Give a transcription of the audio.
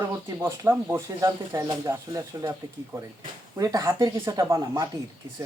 পরবর্তী বসলাম, বসে জানতে চাইলাম যে আসলে আসলে আপনি কি করেন। উনি একটা হাতের কিছু একটা বানা, মাটির কিছু।